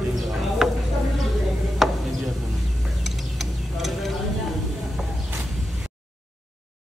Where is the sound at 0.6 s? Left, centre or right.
Centre.